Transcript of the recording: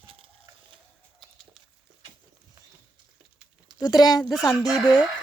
ഉത്തരേ, ഇത് സന്ദീപ്.